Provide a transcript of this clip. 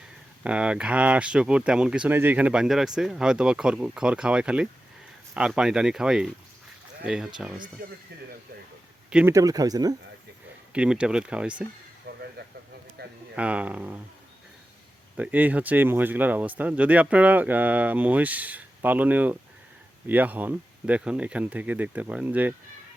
ঘাস চোপড় তেমন কিছু নাই যে এখানে বাঁধতে রাখছে, হয়তো বা খড় খড় খাওয়ায় খালি, আর পানি টানি খাওয়াই। এই হচ্ছে অবস্থা। কৃমি ট্যাবলেট খাওয়াইছে না? কৃমি ট্যাবলেট খাওয়াইছে। হ্যাঁ, তো এই হচ্ছে এই মহিষগুলোর অবস্থা। যদি আপনারা মহিষ পালনীয় ইয়া হন, দেখুন এখান থেকে দেখতে পারেন যে।